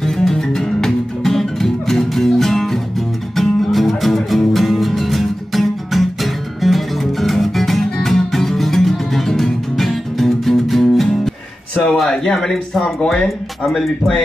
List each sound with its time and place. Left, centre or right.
0.0 s music: centre
11.7 s a sound: centre
12.0 s speech: centre